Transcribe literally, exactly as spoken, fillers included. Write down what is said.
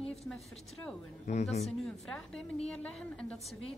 Heeft met vertrouwen. Omdat ze nu een vraag bij me neerleggen en dat ze weten.